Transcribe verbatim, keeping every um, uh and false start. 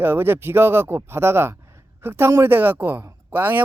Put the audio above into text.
어제 비가 와갖고 바다가 흙탕물이 돼갖고 꽝.